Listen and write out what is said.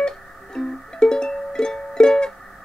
(no speech)